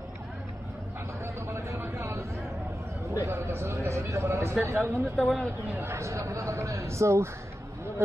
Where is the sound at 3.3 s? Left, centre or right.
Right.